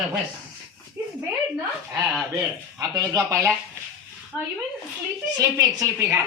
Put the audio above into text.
Bus. It's bed ना? हा, bed आपल्याला झोपायला. You mean sleeping? Sleeping, sleeping, हा.